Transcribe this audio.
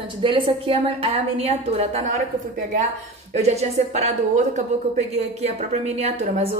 Dele, essa aqui é a miniatura, tá? Na hora que eu fui pegar, eu já tinha separado outro, acabou que eu peguei aqui a própria miniatura, mas eu